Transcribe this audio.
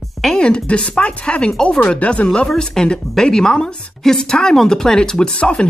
And despite having over a dozen lovers and baby mamas, his time on the planet would soften